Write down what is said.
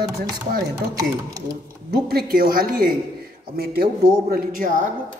240, ok. Eu dupliquei, eu raliei. Aumentei o dobro ali de água.